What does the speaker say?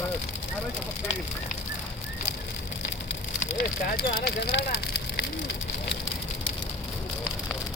Statue అన్న చంద్రన్న.